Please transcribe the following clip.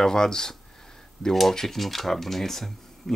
Gravados DeWalt aqui no cabo, né? Essa